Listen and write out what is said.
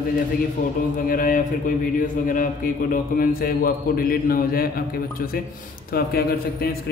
जैसे कि फ़ोटोज़ वगैरह या फिर कोई वीडियोस वगैरह, आपके कोई डॉक्यूमेंट्स है वो आपको डिलीट ना हो जाए आपके बच्चों से, तो आप क्या कर सकते हैं, स्क्रीन।